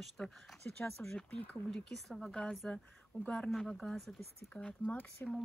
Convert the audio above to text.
Что сейчас уже пик углекислого газа, угарного газа достигает максимума.